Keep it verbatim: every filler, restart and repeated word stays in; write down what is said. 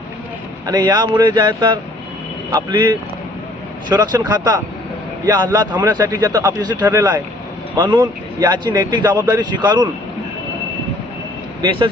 आणि यामुळे जे आहे तर आपली संरक्षण खाता या हल्ला थांबवण्यासाठी जे तर अपयशी ठरलेला आहे. म्हणून याची नैतिक जबाबदारी स्वीकारून देशाची.